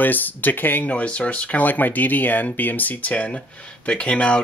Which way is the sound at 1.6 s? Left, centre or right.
Left.